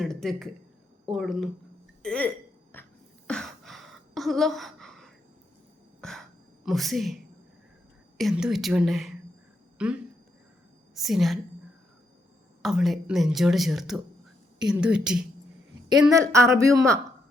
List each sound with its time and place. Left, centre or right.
0.0 s speech: centre
2.7 s cough: centre
3.2 s gasp: centre
6.0 s cough: centre
6.7 s speech: centre
8.2 s a woman's voice: centre
12.6 s speech: centre
16.1 s speech: centre